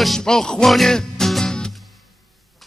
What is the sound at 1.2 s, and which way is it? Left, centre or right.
Music, centre.